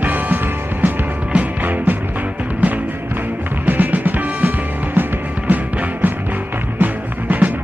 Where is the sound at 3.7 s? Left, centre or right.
Right.